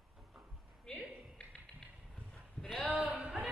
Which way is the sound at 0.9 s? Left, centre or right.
Centre.